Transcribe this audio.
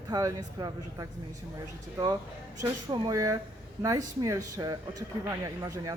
Totalnie sprawy, że tak zmieni się moje życie. To przeszło moje najśmielsze oczekiwania i marzenia.